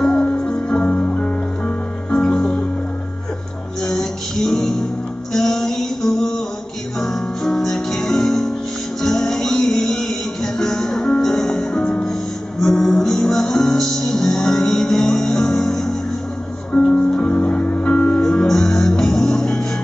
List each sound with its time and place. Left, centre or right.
0.0 s music: centre
3.8 s music: centre